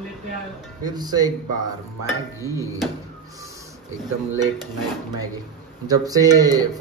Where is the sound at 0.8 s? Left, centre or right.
Centre.